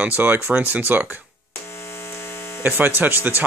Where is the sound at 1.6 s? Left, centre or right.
Left.